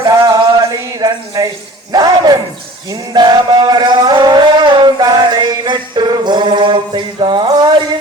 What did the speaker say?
கோடாலி தன்னை நாமும் இந்த மரம் தானை வெட்டுவோம். செய்தார்.